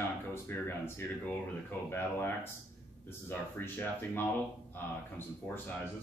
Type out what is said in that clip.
John, Coe Spearguns, here to go over the Coe Battle Axe. This is our free shafting model. Comes in four sizes.